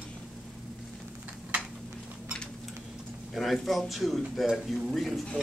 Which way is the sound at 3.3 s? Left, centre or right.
Centre.